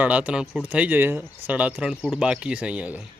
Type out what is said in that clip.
3.5 ફૂટ થઈ જાય, 3.5 ફૂટ બાકી છે અહીંયા આગળ.